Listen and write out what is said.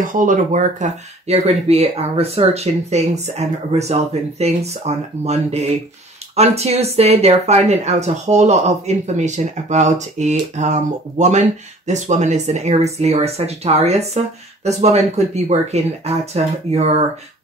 A whole lot of work. You're going to be researching things and resolving things on Monday. On Tuesday, they're finding out a whole lot of information about a woman. This woman is an Aries, Leo, or Sagittarius. This woman could be working at your